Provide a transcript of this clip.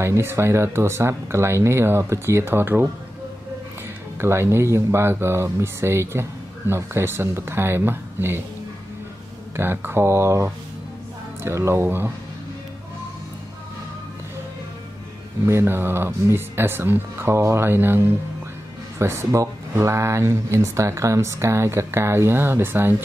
លែងនេះស្វែងរកទូរស័ព្ទកន្លែងនេះបញ្ជាថតរូបកន្លែងនេះយើងបើក message notification បន្ថែមនេះការ call ចុច low មកមាន Miss SM call ហើយនឹង Facebook Line Instagram Sky កាកាវដោយសារ។